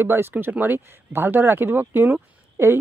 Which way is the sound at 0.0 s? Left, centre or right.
Right.